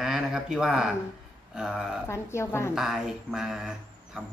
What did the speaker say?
นะครับ ที่ว่า ฝันเกี่ยวบ้าน คนตายมาทำ